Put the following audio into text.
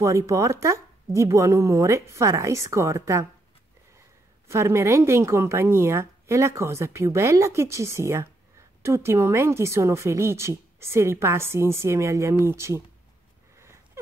Fuori porta, di buon umore farai scorta. Far merenda in compagnia è la cosa più bella che ci sia. Tutti i momenti sono felici se li passi insieme agli amici.